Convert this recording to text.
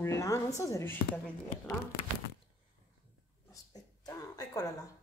Non so se riuscite a vederla. Aspetta, eccola là.